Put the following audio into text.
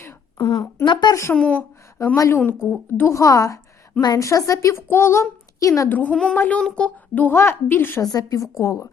На першому малюнку дуга менша за півколо, і на другому малюнку дуга більша за півколо.